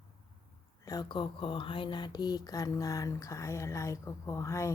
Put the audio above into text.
แล้วก็ขอให้หน้าที่การงานขายอะไรก็ขอให้